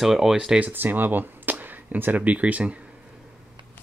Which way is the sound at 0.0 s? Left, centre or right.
Centre.